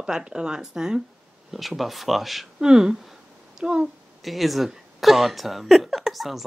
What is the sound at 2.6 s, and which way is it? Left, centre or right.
Speech, centre.